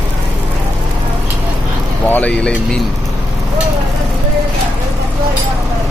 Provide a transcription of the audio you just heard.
வாழை இலை மீன்.